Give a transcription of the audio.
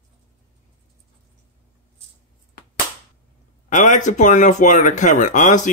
I like to pour enough water to cover it. Honestly,